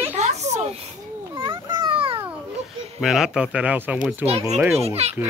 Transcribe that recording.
That's so cool. Man, I thought that house I went to in Vallejo was good.